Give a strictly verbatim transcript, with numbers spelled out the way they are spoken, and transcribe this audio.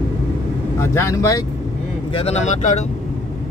ఆ John bye, ఇంకేదన్నా మాట్లాడు.